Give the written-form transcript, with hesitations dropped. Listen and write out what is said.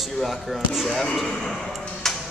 Rocker arm shaft.